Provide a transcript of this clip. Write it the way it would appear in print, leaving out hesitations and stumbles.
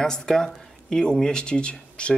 Gniazdka i umieścić przy